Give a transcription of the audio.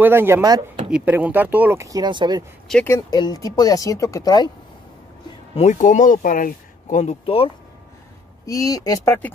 Puedan llamar y preguntar todo lo que quieran saber. Chequen el tipo de asiento que trae, muy cómodo para el conductor y es prácticamente.